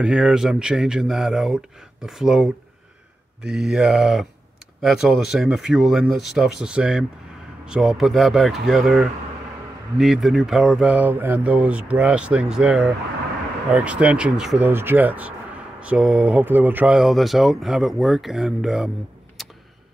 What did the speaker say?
Here is I'm changing that out, the float, the that's all the same, the fuel inlet stuff's the same. So I'll put that back together. Need the new power valve, and those brass things there are extensions for those jets. So hopefully we'll try all this out, have it work, and